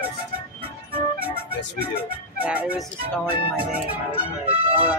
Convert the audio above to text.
Yes, we do. Yeah, it was just calling my name. I was like, oh,